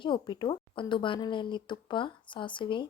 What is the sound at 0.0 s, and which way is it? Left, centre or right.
A woman's voice, centre.